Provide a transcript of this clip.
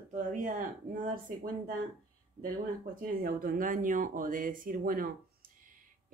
Todavía no darse cuenta de algunas cuestiones de autoengaño o de decir, bueno,